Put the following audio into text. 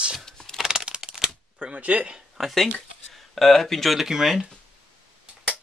Pretty much it, I think. I hope you enjoyed looking round.